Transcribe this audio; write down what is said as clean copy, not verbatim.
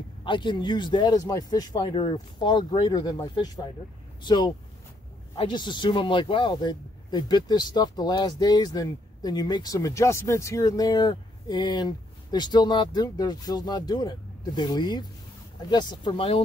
I can use that as my fish finder far greater than my fish finder. So I just assume, I'm like, wow, they bit this stuff the last days, then you make some adjustments here and there, and they're still not doing it. Did they leave? I guess for my own